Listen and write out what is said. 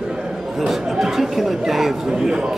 There's a particular day of the week.